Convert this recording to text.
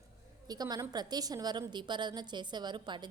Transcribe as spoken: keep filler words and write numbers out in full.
ఇక మనం ప్రతి శనివారం దీపారాధన చేసేవారు పాటి.